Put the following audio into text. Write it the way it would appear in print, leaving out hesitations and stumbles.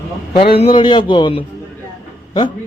സാറേ, ഇന്ന് റെഡിയാക്കുമോ വന്ന്? ഏ?